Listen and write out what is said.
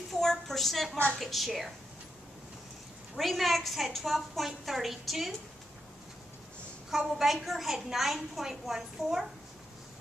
4% market share. RE/MAX had 12.32. Coldwell Banker had 9.14.